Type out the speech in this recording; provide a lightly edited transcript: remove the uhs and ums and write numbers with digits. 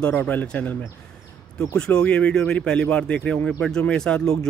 The Rottweiler channel में। तो कुछ लोग ये वीडियो मेरी पहली बार देख रहे होंगे, बट जो मेरे साथ लोग।